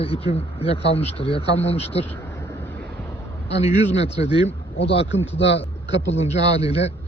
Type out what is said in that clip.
İpim ya kalmıştır ya kalmamıştır. Hani 100 metre diyeyim. O da akıntıda kapılınca haliyle.